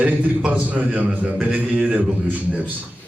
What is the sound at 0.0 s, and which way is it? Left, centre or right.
A man's voice, right.